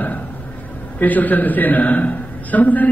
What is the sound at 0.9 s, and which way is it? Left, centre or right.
A man's voice, left.